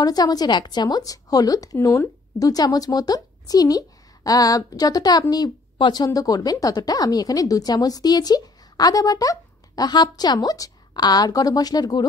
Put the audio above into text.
বড় চামচের 1 চামচ হলুদ, নুন 2 চামচ মতন, চিনি যতটা আপনি পছন্দ করবেন ততটা, আমি এখানে 2 চামচ দিয়েছি, আদা বাটা হাফ চামচ আর গরম মশলার গুঁড়ো।